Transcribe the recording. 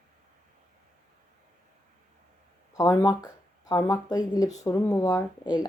Parmak. Parmakla ilgili bir sorun mu var? El,